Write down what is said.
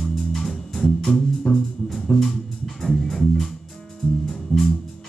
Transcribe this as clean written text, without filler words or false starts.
(no speech)